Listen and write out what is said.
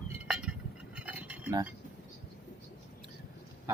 นะ